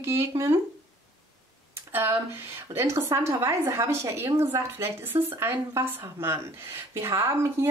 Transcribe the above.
Begegnen. Und interessanterweise habe ich ja eben gesagt, vielleicht ist es ein Wassermann. Wir haben hier